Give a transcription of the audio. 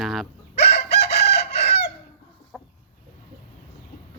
นะครับ